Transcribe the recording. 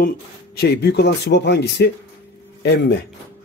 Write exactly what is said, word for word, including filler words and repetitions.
Şey, büyük olan subap hangisi? Emme.